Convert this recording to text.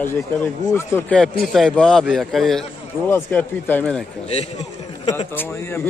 Kaže, kad je gusto, kaj pitaj babi, a kad je prolaz, kaj pitaj mene, kaže. Zato on je.